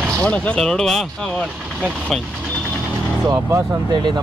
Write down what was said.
Sir ಹೊರಡುವಾ? Fine. So Abbas ಅಂತೇಳಿ.